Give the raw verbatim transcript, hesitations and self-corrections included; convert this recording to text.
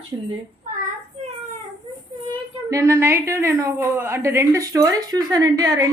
వచ్చింది. నిన్న నైట్ నేను ఒక- అంటే రెండు స్టోరీస్ చూసానండి. ఆ రెండు.